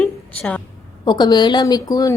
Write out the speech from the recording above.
ఒకవేళ మీకు.